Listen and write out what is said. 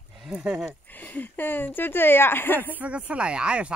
嗯，就这样。吃个吃懒牙有啥？